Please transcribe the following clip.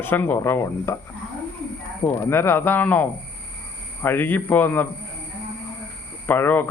കുറവുണ്ട്. ഓ, അന്നേരം അതാണോ അഴുകിപ്പോകുന്ന പഴമൊക്കെ?